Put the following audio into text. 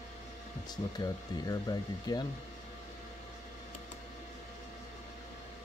Let's look at the airbag again.